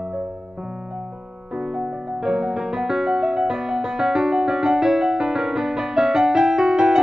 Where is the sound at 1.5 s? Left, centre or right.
Centre.